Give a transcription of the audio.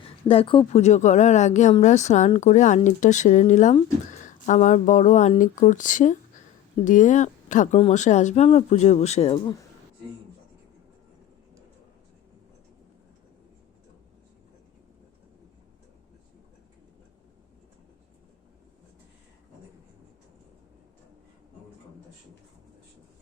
দেখো, পুজো করার আগে আমরা স্নান করে আহ্নিকটা সেরে নিলাম। আমার বড় আহ্নিক করছে, দিয়ে ঠাকুরমশাই আসবে, আমরা পুজোয় বসে যাব।